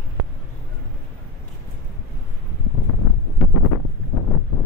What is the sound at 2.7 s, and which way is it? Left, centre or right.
Wind noise, left.